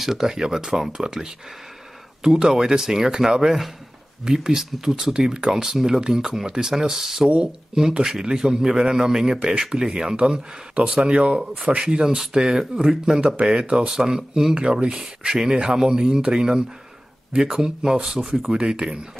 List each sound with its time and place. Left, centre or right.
0.0 s speech: centre
14.5 s speech: right